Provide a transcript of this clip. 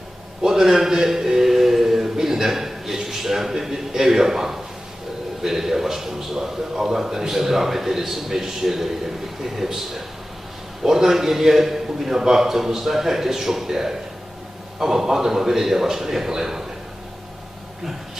O dönemde bilinen, geçmiş dönemde bir ev yapan belediye başkanımız vardı. Allah gani gani rahmet eylesin, meclis üyeleriyle birlikte hepsine. Oradan geriye bugüne baktığımızda herkes çok değerli. Ama Bandırma Belediye Başkanı yakalayamadı. Evet.